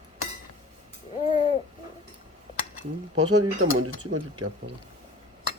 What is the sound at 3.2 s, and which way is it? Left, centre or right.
Speech, right.